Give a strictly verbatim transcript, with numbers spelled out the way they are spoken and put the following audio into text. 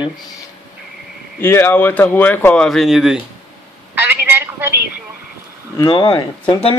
E a outra rua é qual a avenida aí? Avenida Érico Veríssimo. Não, você não tá.